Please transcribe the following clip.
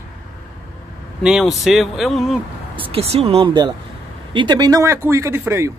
Nem é um servo, eu não esqueci o nome dela. E também não é cuíca de freio.